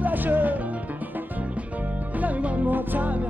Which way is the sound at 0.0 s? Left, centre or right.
Right.